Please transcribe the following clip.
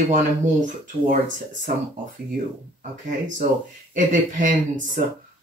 Want to move towards some of you. Okay, so it depends.